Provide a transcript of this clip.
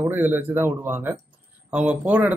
கூட இதில் வச்சு தான் விடுவாங்க. அவங்க போகிற.